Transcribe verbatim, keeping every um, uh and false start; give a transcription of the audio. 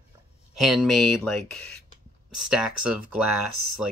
Handmade, like, stacks of glass, like.